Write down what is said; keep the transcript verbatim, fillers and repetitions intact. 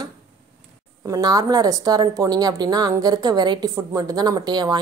நம்ம நார்மலாக ரெஸ்டாரண்ட் போனீங்க அப்படின்னா அங்கே இருக்க வெரைட்டி ஃபுட் மட்டும்தான் நம்ம டே வாங்கி.